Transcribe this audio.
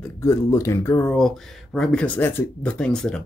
The good-looking girl, right? Because that's the things that a